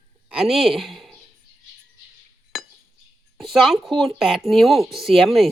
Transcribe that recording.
อันนี้2 คูณ 8 นิ้วเสียมนี่